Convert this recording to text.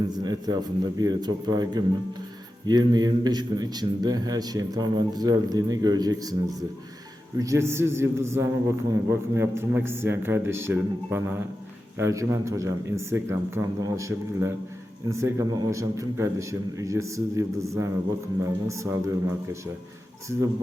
Etrafında bir yere toprağa gömün. 20-25 gün içinde her şeyin tamamen düzeldiğini göreceksinizdir. Ücretsiz yıldızname bakımı yaptırmak isteyen kardeşlerim bana Ercüment Hocam Instagram kanalından ulaşabilirler. Instagram'dan ulaşan tüm kardeşlerimin ücretsiz yıldızname bakımlarını sağlıyorum arkadaşlar. Siz de bu